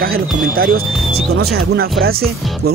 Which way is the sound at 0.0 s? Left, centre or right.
Right.